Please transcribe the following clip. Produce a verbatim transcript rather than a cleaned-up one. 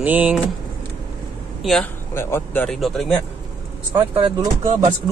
Ini ya layout dari door trimnya. Sekarang kita lihat dulu ke baris kedua.